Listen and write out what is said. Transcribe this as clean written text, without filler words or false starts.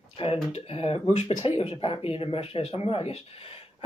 And roast potatoes apparently in a mash there somewhere, I guess.